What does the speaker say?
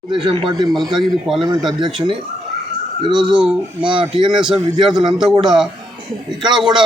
Telugu Desam party Malkajgiri parliament అధ్యక్షుని. ఈరోజు మా టీఎన్ఎస్ఎఫ్ విద్యార్థులంతా కూడా ఇక్కడ కూడా.